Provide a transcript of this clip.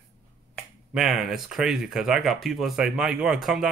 Man, it's crazy because I got people that say, Mike, you want to come down